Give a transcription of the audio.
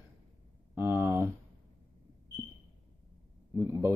But